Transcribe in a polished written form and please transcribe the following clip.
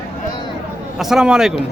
আসসালামু আলাইকুম।